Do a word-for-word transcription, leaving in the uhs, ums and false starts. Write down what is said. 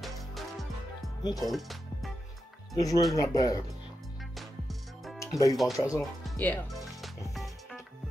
Okay. It's really not bad. But you gonna try some? Yeah.